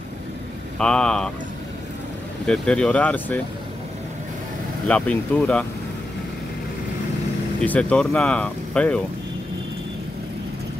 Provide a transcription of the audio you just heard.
a deteriorarse la pintura y se torna feo.